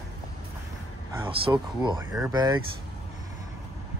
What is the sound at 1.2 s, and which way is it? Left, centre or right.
Speech, centre.